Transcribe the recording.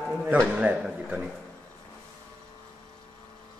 De hogy nem lehet nagyítani.